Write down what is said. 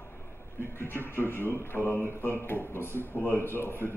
Bir küçük çocuğun karanlıktan korkması kolayca affedilebilir.